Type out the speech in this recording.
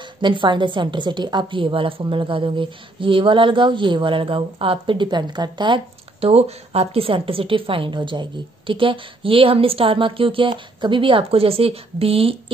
Then find the eccentricity. आप ये वाला फॉर्मूला लगा दोगे, ये वाला लगाओ, ये वाला लगाओ, आप पे डिपेंड करता है, तो आपकी एसेंट्रिसिटी फाइंड हो जाएगी। ठीक है, ये हमने स्टार मार्क क्यों किया है, कभी भी आपको जैसे बी